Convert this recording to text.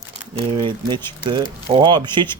Evet, ne çıktı? Oha, bir şey çıktı.